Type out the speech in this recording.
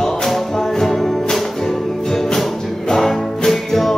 ต่อไปลง ฉันคงจะรักไม่ยอม